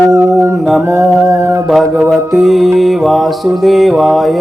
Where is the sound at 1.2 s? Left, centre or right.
Right.